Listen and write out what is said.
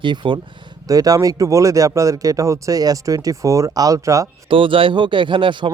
কি ফোন। তো এটা আমি একটু বলে দিই আপনাদেরকে, এটা হচ্ছে S24 Ultra। তো যাই হোক, এখানে।